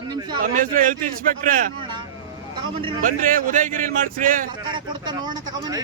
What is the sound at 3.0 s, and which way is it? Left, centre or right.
A man's voice, right.